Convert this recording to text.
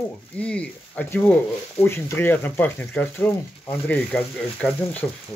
И от него очень приятно пахнет костром. Андрей Кадымцев.